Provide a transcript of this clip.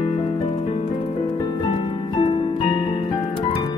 (no speech)